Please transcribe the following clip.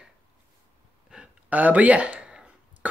But yeah.